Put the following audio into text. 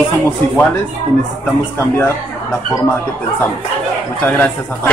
Somos iguales y necesitamos cambiar la forma que pensamos. Muchas gracias a todos.